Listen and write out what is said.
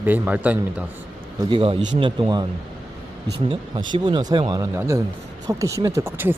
메인 말단입니다. 여기가 20년 동안, 20년? 한 15년 사용 안 하는데 완전 석회 시멘트 꽉 차.